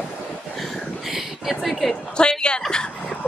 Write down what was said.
It's okay. Play it again.